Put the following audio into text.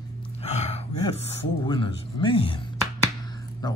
We had 4 winners, man. Now